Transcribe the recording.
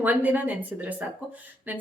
ಒಂದಿನ ನೆನೆಸಿದ್ರೆ ಸಾಕು.